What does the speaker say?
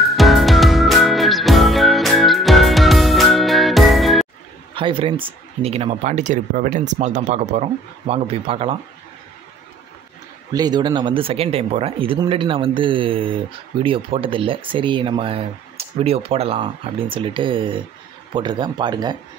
Hi friends, இன்றைக்கி நம்ம Pondicherry Providence mall தான் பார்க்க போகிறோம். வாங்க போய் பார்க்கலாம். உள்ளே இதோட நான் வந்து செகண்ட் டைம் போகிறேன். இதுக்கு முன்னாடி நான் வந்து வீடியோ போட்டதில்லை. சரி நம்ம வீடியோ போடலாம் அப்படின்னு சொல்லிட்டு போட்டிருக்கேன், பாருங்கள்.